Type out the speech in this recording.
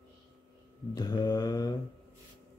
ध।